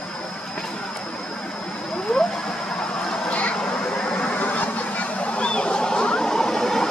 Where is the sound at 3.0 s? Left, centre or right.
Left.